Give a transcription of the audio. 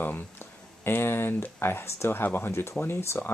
And I still have 120, so